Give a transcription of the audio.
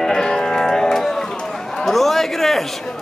Проигрыш!